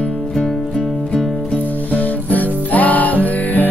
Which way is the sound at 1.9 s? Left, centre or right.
Left.